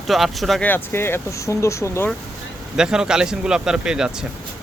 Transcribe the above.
তো 800 টাকায় আজকে এত সুন্দর সুন্দর দেখানো কালেকশনগুলো আপনারা পেয়ে যাচ্ছেন।